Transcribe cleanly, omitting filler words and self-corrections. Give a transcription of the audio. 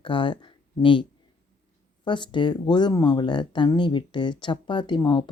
நெய். ஃபஸ்ட்டு கோதுமை மாவில் தண்ணி விட்டு சப்பாத்தி மாவு.